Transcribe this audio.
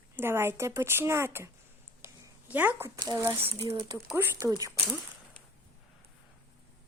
Давайте починати. Я купила собі отаку штучку.